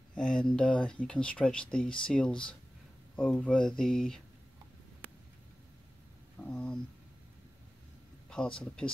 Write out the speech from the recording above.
And you can stretch the seals over the parts of the piston.